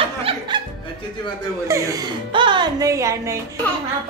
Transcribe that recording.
अच्छी अच्छी बातें बोल रही है। नहीं यार नहीं। हाँ।